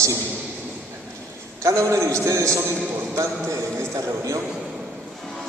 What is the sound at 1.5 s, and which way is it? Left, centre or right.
A man's voice, right.